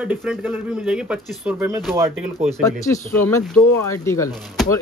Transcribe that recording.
Different colour भी मिल जाएंगे। 2500 रुपए में दो आर्टिकल कोई से भी ले सकते हो। 2500 में दो आर्टिकल। और।